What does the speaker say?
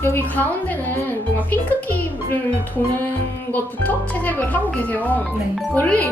여기 가운데는 뭔가 핑크기를 도는 것부터 채색을 하고 계세요. 네. 원래.